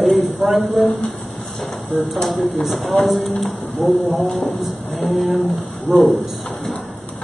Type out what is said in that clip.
A. Franklin. Her topic is housing, mobile homes, and roads.